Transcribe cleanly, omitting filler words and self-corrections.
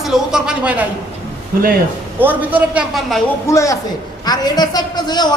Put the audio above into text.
ছিল, ও তোর পানি পায় নাই, খুলে আছে। ওর ভিতরে টেম্পার নাই, ও খুলে আছে। আর এটা চাপটা যে।